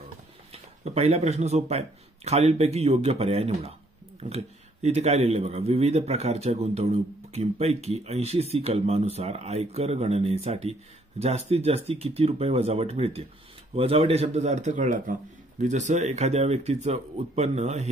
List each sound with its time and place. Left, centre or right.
0.5 s speech: right
4.8 s a man's voice: right